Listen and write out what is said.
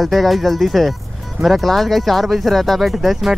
चलते गाइस जल्दी से, मेरा क्लास गाइस 4 बजे से रहता है, बट 10 मिनट।